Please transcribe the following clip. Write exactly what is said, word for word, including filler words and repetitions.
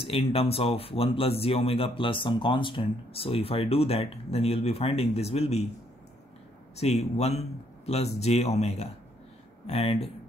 In terms of one plus j omega plus some constant. So if I do that, then you will be finding this will be, see, one plus j omega and.